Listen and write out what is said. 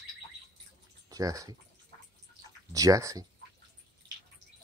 Jesse. Jesse.